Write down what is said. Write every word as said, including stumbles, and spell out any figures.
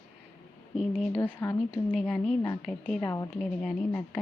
ఇదేదో సామెత ఉంది కానీ నాకైతే రావట్లేదు. కానీ నక్క.